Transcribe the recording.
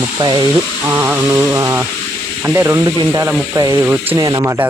35, అంటే 2 క్వింటాల 35 వచ్చినాయి అన్నమాట.